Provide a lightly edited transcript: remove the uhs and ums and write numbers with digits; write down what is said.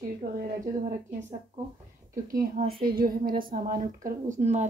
Sheet वगैरह जो धो रखी है सबको, क्योंकि यहाँ से जो है मेरा सामान उठकर उस।